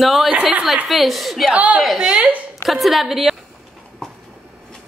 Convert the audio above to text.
No, it tastes like fish. Yeah, fish. Oh, Fish? Cut to that video.